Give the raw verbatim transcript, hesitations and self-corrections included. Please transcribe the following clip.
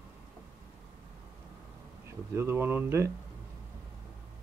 Shove the other one under.